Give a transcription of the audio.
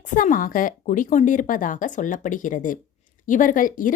குடிகொண்டிருப்பதாக சொல்லப்படுகிறது. இவர்கள்.